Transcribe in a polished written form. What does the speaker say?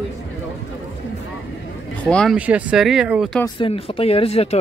اخوان مشي السريع وتوستن خطيه رجلته.